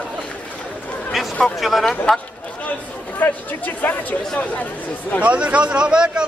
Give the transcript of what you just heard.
Biz stokçuların Çık çık sen de çık. Kaldır kaldır havaya kaldır.